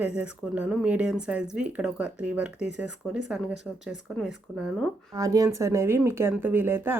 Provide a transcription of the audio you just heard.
వేసేసుకున్నాను. మీడియం సైజ్వి ఇక్కడ ఒక 3 వరకు తీసేసుకొని సన్నగా చాప్ చేసుకొని వేసుకున్నాను. ఆనియన్స్ అనేవి మీకు ఎంత వీలైతే.